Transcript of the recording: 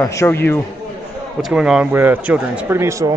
Show you what's going on with Children's Pretty Miso.